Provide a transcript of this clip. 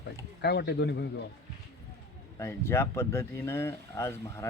पाहिजे. काय वाटतंय दोन्ही भूमिकेबाबत? नाही, ज्या पद्धतीनं आज महाराष्ट्र.